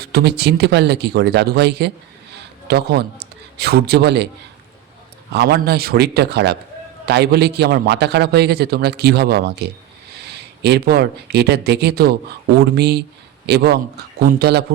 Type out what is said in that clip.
তুমি চিনতে পারলে কী করে দাদুভাইকে? তখন সূর্য বলে, আমার নয় শরীরটা খারাপ, তাই বলে কি আমার মাথা খারাপ হয়ে গেছে? তোমরা কী ভাবো আমাকে? এরপর এটা দেখে তো উর্মি এবং কুন্তলা।